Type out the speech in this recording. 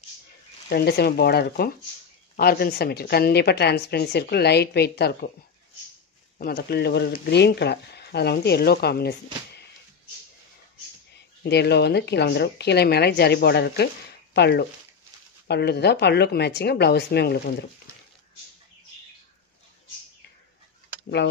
ரெண்டு side border இருக்கும். Organza material கண்டிப்பாக டிரான்ஸ்பரன்சி இருக்கும். லைட் வெயிட் தான் இருக்கும். நம்ம அதுக்குள்ள ஒரு க்ரீன் கலர், அதில் வந்து எல்லோ காம்பினேஷன். இந்த எல்லோ வந்து கீழே வந்துடும். கீழே மேலே ஜரி பார்டர் இருக்குது. பல்லு தான். பல்லுக்கு மேட்சிங்கு ப்ளவுஸுமே உங்களுக்கு வந்துடும்.